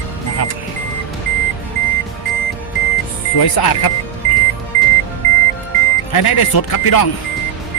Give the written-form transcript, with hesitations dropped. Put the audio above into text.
นะครับ สวยสะอาดครับ ภายในได้สดครับพี่น้อง